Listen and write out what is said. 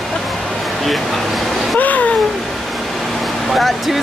Yeah. That too.